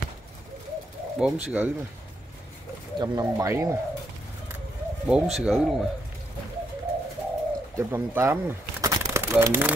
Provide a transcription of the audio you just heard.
4 rưỡi nè, 157 nè, 4 rưỡi luôn nè, 158 nè, lên.